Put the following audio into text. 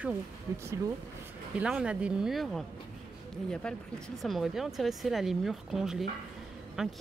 Euros le kilo. Et là, on a des mûres. Il n'y a pas le prix, tiens, ça m'aurait bien intéressé, là, les mûres congelés. 1